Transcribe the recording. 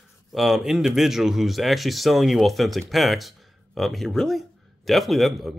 Individual who's actually selling you authentic packs. He really? Definitely that.